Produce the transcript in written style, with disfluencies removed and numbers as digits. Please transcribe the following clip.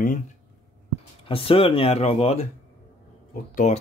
Hát szörnyen ragad, ott tart.